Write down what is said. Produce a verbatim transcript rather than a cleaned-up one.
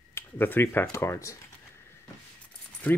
The three pack cards. Three.